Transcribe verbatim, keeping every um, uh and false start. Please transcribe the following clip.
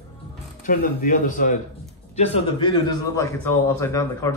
Turn them the other side. Just so the video doesn't look like it's all upside down, the car's.